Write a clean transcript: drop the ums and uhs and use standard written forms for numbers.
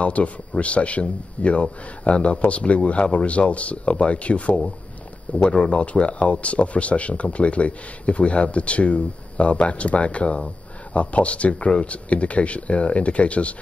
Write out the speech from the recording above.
Out of recession, you know, and possibly we'll have a result by Q4, whether or not we're out of recession completely, if we have the two back-to-back positive growth indicators.